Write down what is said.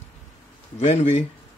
When we